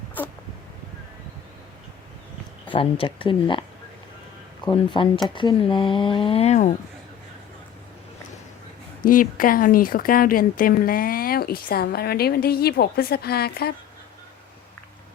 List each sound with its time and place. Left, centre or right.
2.7 s speech: left
4.6 s speech: centre
9.0 s speech: left